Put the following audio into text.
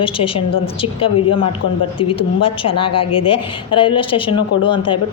ಸ್ಟೇಷನ್ದು ಒಂದು ಚಿಕ್ಕ ವಿಡಿಯೋ ಮಾಡ್ಕೊಂಡು ಬರ್ತೀವಿ, ತುಂಬ ಚೆನ್ನಾಗಾಗಿದೆ ರೈಲ್ವೆ ಸ್ಟೇಷನ್ನು ಕೊಡು ಅಂತ ಹೇಳ್ಬಿಟ್ಟು.